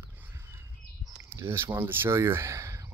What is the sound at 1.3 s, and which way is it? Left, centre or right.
Speech, right.